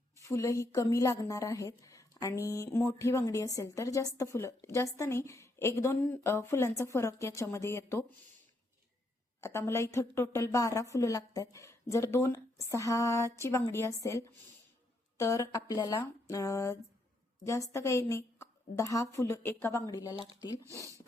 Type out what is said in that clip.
फुलं ही कमी लागणार आहेत आणि मोठी बांगडी असेल तर जास्त फुलं, जास्त नाही, एक दोन फुलांचा फरक याच्यामध्ये येतो. आता मला इथं टोटल 12 फुलं लागतात. जर 2 6ची बांगडी असेल तर आपल्याला जास्त काही नाही, 10 फुलं एका बांगडीला लागतील.